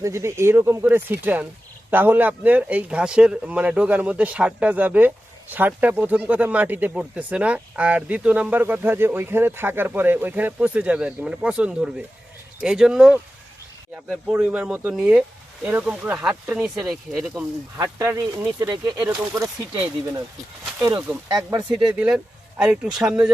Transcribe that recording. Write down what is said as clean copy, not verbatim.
আপনি যদি এইরকম করে ছিটান তাহলে আপনার এই ঘাসের মানে ডোগার মধ্যে সারটা যাবে। সারটা প্রথম কথা মাটিতে পড়তেছে না, আর দ্বিতীয় নাম্বার কথা যে ওইখানে থাকার পরে ওইখানে পচে যাবে আর কি, মানে পচন ধরবে। এই জন্য আপনার পরিমাণ মতো নিয়ে এরকম করে হাতটা নিচে রেখে, এরকম হাতটা নিচে রেখে এরকম করে ছিটিয়ে দিবেন আর কি। এরকম একবার ছিটিয়ে দিলেন, আর একটু সামনে।